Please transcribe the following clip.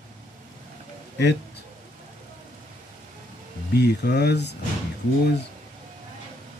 It because.